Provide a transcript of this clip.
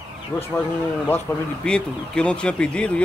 Trouxe mais um lote para mim de pinto, que eu não tinha pedido. E